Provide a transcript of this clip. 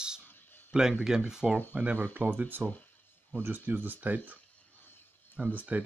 Playing the game before, I never closed it, so I'll just use the state, and the state.